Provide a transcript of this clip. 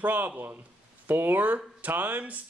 Problem. 4 times